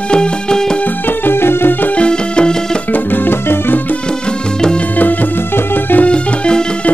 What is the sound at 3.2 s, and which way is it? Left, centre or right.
Music, left.